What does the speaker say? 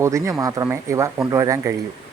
പൊതിഞ്ഞു മാത്രമേ ഇവ കൊണ്ടുവരാൻ കഴിയൂ.